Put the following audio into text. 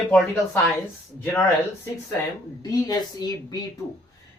Political Science General 6 sem DSE B2।